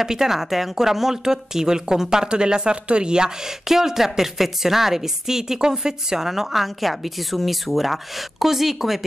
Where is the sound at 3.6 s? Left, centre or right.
Centre.